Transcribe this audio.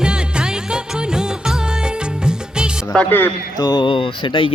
তাই কখনো হয়। তাকে তো সেটাই।